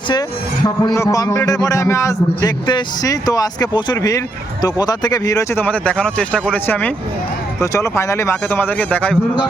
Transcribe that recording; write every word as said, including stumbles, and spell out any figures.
তো কমপ্লিটের পরে আমি আজ দেখতে এসেছি। তো আজকে প্রচুর ভিড়, তো কোথা থেকে ভিড় হয়েছে তোমাদের দেখানোর চেষ্টা করেছি আমি। তো চলো ফাইনালি মাকে তোমাদেরকে দেখাই। দুর্গা।